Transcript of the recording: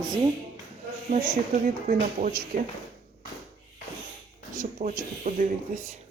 УЗІ на щитовідку і на почки. Щоб почки подивитись.